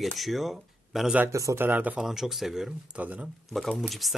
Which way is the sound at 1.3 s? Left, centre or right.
Right.